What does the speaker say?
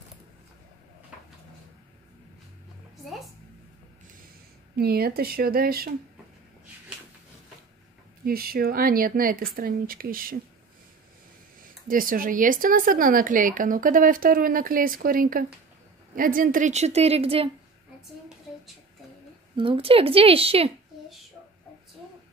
Здесь? Нет, еще дальше. Еще. А, нет, на этой страничке еще. Здесь уже есть у нас одна наклейка. Ну-ка, давай вторую наклей скоренько. 1, 3, 4 где? 1, 3, 4. Ну где, ищи? Еще один.